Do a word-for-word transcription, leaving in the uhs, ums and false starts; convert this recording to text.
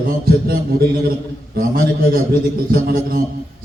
ಬೆಳಗಾವಿ ಕ್ಷೇತ್ರ ಮೂಡಲಗಿನಗರ ಪ್ರಾಮಾಣಿಕವಾಗಿ ಅಭಿವೃದ್ಧಿ ಕೆಲಸ ಮಾಡಕ್ಕೆ ನಾವು.